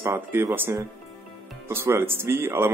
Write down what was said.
Zpátky vlastně to svoje lidství, ale.